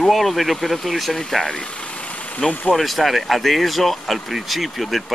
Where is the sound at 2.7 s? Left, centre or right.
Centre.